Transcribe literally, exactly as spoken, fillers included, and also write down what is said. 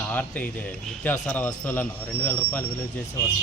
ఆర్థిక ఇది నిత్యావసర వస్తువులను రెండు వేల రూపాయలు విలువ చేసే వస్తువులు.